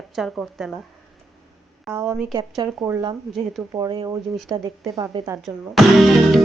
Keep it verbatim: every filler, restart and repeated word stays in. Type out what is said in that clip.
Capture করতে না, তাও আমি ক্যাপচার করলাম, যেহেতু পরে ও জিনিসটা দেখতে পাবে তার জন্য।